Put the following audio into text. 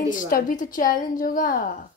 तभी तो चैलेंज होगा।